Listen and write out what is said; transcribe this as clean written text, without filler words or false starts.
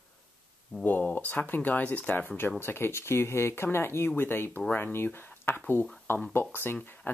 What's happening, guys? It's Dad from General Tech HQ here, coming at you with a brand new Apple unboxing, and